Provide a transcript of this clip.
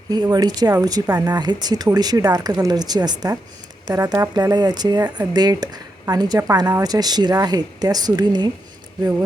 ही वडीची आळूची पानं आहेत, ही थोडीशी डार्क कलरची असतात. तर आता आपल्याला याचे देठ आणि ज्या पानावरच्या शिरा आहेत त्या सुरीने व्यवस्थित.